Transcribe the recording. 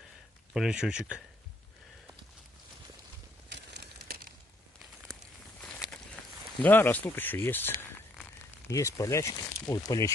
Полячочек. Да, растут еще есть. Есть полячки. Ой, полячки.